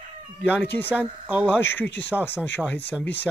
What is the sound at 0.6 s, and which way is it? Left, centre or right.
A man's voice, left.